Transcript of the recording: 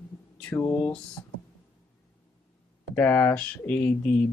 Tools dash ADB.